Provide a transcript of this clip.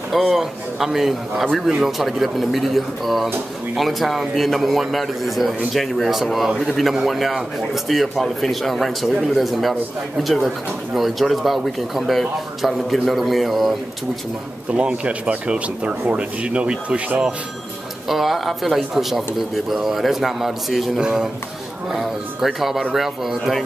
I mean, we really don't try to get up in the media. Only time being number one matters is in January, so we could be number one now and still probably finish unranked, so it really doesn't matter. We just enjoy this bye week and come back, try to get another win 2 weeks from now. The long catch by Coach in the third quarter, did you know he pushed off? I feel like he pushed off a little bit, but that's not my decision. Great call by the ref. Thank